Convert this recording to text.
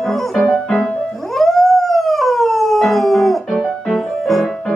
(no speech)